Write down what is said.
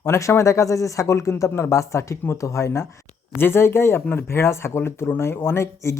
অনেক সময় দেখা যায় যে ছাগল কিন্তু আপনার বাচ্চা ঠিকমতো হয় না, যে জায়গায় আপনার ভেড়া ছাগলের তুলনায় অনেক এগিয়ে।